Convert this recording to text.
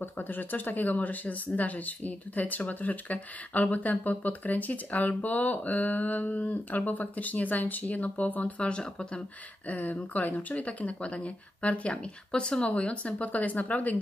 Podkładu, że coś takiego może się zdarzyć i tutaj trzeba troszeczkę albo tempo podkręcić, albo faktycznie zająć się jedną połową twarzy, a potem kolejną, czyli takie nakładanie partiami. Podsumowując, ten podkład jest naprawdę